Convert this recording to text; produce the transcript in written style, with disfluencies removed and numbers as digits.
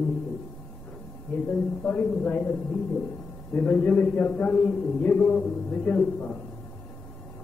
Zniszczyć. Wir sind Zeugen seines Sieges. My będziemy świadkami Jego zwycięstwa.